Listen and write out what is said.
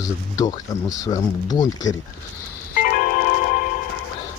Здох там у своєму бункері.